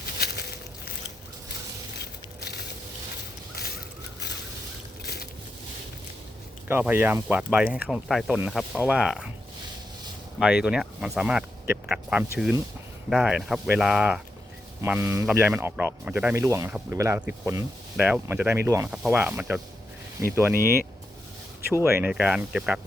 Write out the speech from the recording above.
ก็พยายามกวาดใบให้เข้าใต้ต้นนะครับ เพราะว่า ใบตัวนี้มันสามารถเก็บกักความชื้นได้นะครับ เวลา มันลำไยมันออกดอก มันจะได้ไม่ร่วงนะครับ หรือเวลาติดผลแล้วมันจะได้ไม่ร่วงนะครับ เพราะว่ามันจะ มีตัวนี้ ช่วยในการเก็บกัก